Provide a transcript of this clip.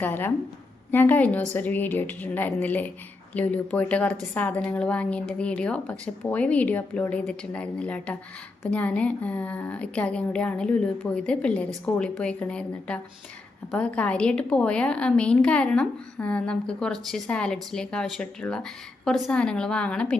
നമസ്കാരം. ഞാൻ കഴിഞ്ഞ ദിവസം ഒരു വീഡിയോ ഇട്ടിട്ടുണ്ടായിരുന്നില്ലേ, ലുലു പോയിട്ട് കുറച്ച് സാധനങ്ങൾ വാങ്ങിയതിന്റെ വീഡിയോ. പക്ഷെ പോയ വീഡിയോ അപ്ലോഡ് ചെയ്തിട്ടുണ്ടായിരുന്നില്ല കേട്ടോ. അപ്പോൾ ഞാൻ ഇക്കാക്കയും കൂടിയാണ് ലുലു പോയത്. പിള്ളേർ സ്കൂളിൽ പോയിക്കണായിരുന്നു കേട്ടോ. അപ്പോൾ കാര്യമായിട്ട് പോയ മെയിൻ കാരണം നമുക്ക് കുറച്ച് സാലഡ്സിലേക്ക് ആവശ്യമായിട്ടുള്ള കുറച്ച് സാധനങ്ങൾ വാങ്ങണം. പിന്നെ